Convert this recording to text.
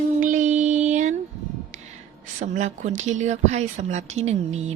1 เหรียญ สำหรับคนที่เลือกไพ่สำรับที่หนึ่งนี้